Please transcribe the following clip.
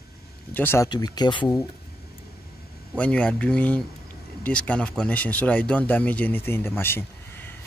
You just have to be careful when you are doing this kind of connection so that you don't damage anything in the machine.